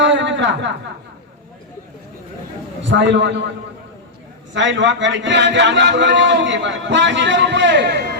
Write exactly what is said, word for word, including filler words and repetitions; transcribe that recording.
मित्रा साहिल वाघ. साहिल वाघ आणि पाचशे रुपये.